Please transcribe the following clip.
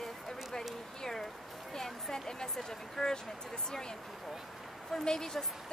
If everybody here can send a message of encouragement to the Syrian people for maybe just